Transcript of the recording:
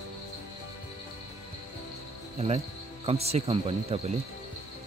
यसलाई कमसेकम पनि तपाईँले।